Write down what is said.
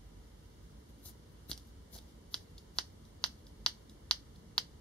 (no speech)